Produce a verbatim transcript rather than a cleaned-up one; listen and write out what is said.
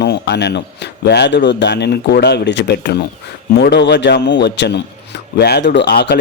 అనెను. వ్యాధుడు దానిని కూడా విడిచిపెట్టును. మూడవ జాము వచ్చెను. వ్యాధుడు ఆకలి.